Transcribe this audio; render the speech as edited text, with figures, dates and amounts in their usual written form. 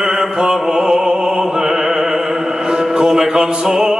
Parole come canzoni.